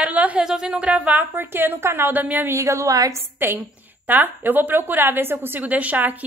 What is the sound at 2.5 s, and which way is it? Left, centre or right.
Speech, right.